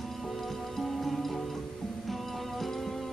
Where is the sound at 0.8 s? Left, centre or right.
Centre.